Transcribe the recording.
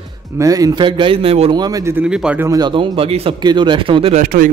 मैं in fact guys मैं बोलूँगा, मैं जितने भी पार्टी हॉल में जाता हूँ, बाकी सबके जो रेस्टोरेंट होते हैं, रेस्टोरेंट एक।